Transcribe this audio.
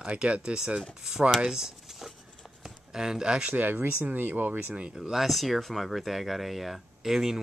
I get this at Fry's, and actually I recently, last year for my birthday, I got a Alien.